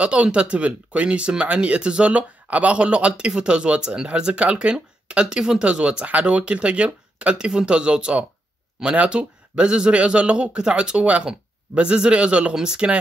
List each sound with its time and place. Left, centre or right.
0.0 s speech: right
4.1 s speech: right